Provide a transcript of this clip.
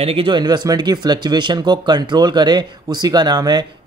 यानी कि जो इन्वेस्टमेंट की फ्लक्चुएशन को कंट्रोल करे उसी का नाम है।